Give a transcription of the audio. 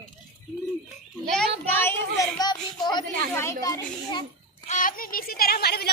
Yes guys, ज़रवा भी बहुत enjoy कर रही है। आपने भी इसी तरह हमारे।